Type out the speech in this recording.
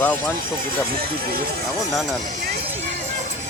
ભાવ 500 કીધા, મૂકી દીધું. એક આવો નાના નાના.